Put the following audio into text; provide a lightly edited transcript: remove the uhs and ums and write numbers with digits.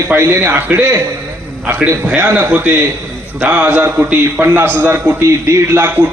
पाहिले आणि आकडे आकडे भयानक होते. 10,000 कोटी, 50,000 कोटी, 1.5 लाख कोटी.